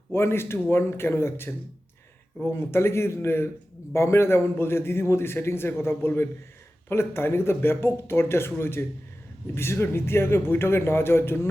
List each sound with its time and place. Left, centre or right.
0.1 s a man's voice: left